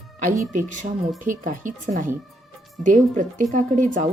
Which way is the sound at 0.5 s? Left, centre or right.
Right.